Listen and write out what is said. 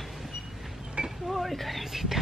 Ay, Karencita.